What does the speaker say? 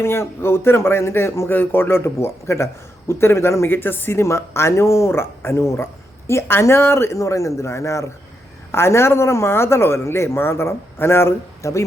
ഞാൻ ഉത്തരം പറയാം, എന്നിട്ട് നമുക്ക് കോഡിലോട്ട് പോവാം കേട്ടോ. ഉത്തരം ഇതാണ്: മികച്ച സിനിമ അനോറ. അനോറ. ഈ അനാർ എന്ന് പറയുന്നത് എന്തിനാണ്? അനാർ എന്ന് പറഞ്ഞാൽ മാതളം അല്ലേ? മാതളം, അനാറ്. അപ്പോൾ ഈ